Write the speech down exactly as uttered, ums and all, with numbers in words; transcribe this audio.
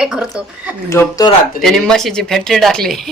काय करतो? झोपतो रात्री. त्यांनी म्हशीची फॅक्टरी टाकली.